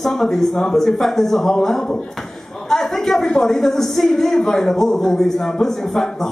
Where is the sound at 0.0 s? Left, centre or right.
Centre.